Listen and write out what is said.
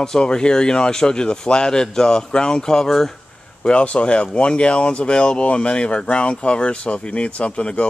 Over here, you know, I showed you the flatted ground cover. We also have 1 gallons available in many of our ground covers, so if you need something to go